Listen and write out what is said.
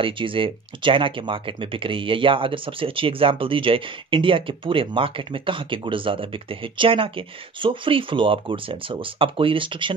चीज़ें चाइना के मार्केट में बिक रही है, या अगर सबसे अच्छी एग्जांपल दी जाए, इंडिया के पूरे मार्केट में कहाँ के गुड्स ज़्यादा बिकते हैं? चाइना के। So free flow of goods and service, अब कोई रिस्ट्रिक्शन।